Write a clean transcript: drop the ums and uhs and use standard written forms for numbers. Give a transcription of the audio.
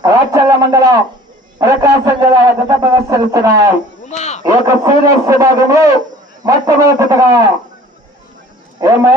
రాచర్ల మండలం, ప్రకాశం జిల్లా వద్ద ప్రదర్శిస్తున్నారు. ఈ యొక్క సీనియర్స్ విభాగంలో మొట్టమొదటిగా.